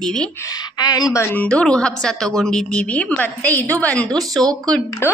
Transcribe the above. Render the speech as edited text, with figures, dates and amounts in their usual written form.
And ಬಂದು ರೂಹಬ್ಸಾ ತೊಗೊಂಡಿದ್ದೀವಿ. ಮತ್ತು ಇದು ಬಂದು ಸೋಕುಡ್.